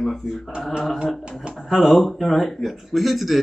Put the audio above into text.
Matthew. Hello, you alright? Yeah, we're here today.